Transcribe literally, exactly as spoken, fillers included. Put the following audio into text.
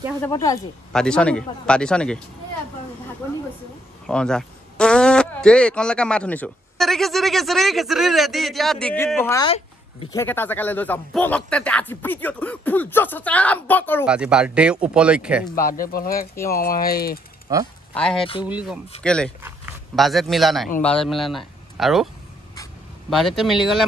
হৈ যাবতো আজি। পাতিছ নেকি? পাতিছ নেকি? অঁ যা। এই এইকণলৈকে মাত শুনিছো। খিচিৰি খিচিৰি খিচিৰি ৰেডি। এতিয়া ডিগ্গিত বহাই বিশেষ এটা জেগালৈ লৈ যাম। বলক তেন্তে আজি ভিডিঅ'টো ফুল জচতে আৰম্ভ কৰো। আজি বাৰ্থডে উপলক্ষে। বাৰ্থডে উপলক্ষে কি মামা হেৰি হা? আই সেইটো বুলি ক'ম। কেলে বাজেট মিলা নাই? বাজেট মিলা নাই। আৰু বাজেটটো মিলি গ'লে।